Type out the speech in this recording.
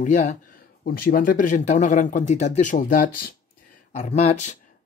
Julià, on s'hi van representar una gran quantitat de soldats armats.